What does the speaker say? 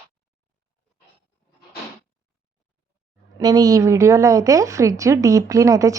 నేను ఈ వీడియోలో అయితే fridge deep clean అయితే.